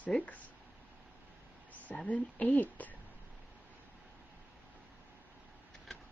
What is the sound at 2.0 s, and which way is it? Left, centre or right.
Speech, left.